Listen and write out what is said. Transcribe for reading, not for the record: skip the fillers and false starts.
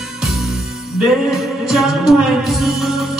Đêm trắng hoen sương.